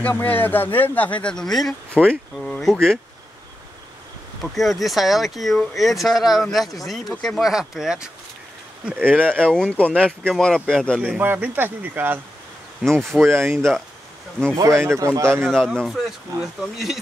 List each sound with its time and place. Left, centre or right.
0.1 s speech: left
1.3 s speech: centre
4.4 s speech: centre
8.8 s a man's voice: right
9.1 s speech: centre
11.0 s a man's voice: centre
13.3 s speech: right
15.4 s speech: centre